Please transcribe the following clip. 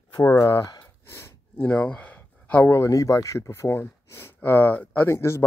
For you know, how well an e-bike should perform. I think this is